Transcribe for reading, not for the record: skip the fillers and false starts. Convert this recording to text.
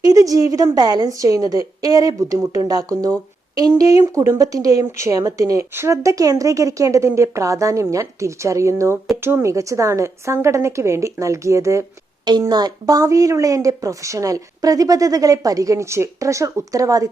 ഇത് ജീവിതം ബാലൻസ് ചെയ്യുന്നത് ഏറെ ബുദ്ധിമുട്ടുണ്ടാക്കുന്നു. എന്റെയും കുടുംബത്തിന്റെയും ക്ഷേമത്തിന് ശ്രദ്ധ കേന്ദ്രീകരിക്കേണ്ടതിന്റെ പ്രാധാന്യം ഞാൻ തിരിച്ചറിയുന്നു. ഏറ്റവും മികച്ചതാണ് സംഘടനയ്ക്ക് വേണ്ടി നൽകിയത്. എന്നാൽ ഭാവിയിലുള്ള എന്റെ പ്രൊഫഷണൽ പ്രതിബദ്ധതകളെ പരിഗണിച്ച് ട്രഷർ ഉത്തരവാദിത്തം.